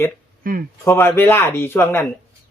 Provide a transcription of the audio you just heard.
เพราะว่าเวลาดีช่วงนั้น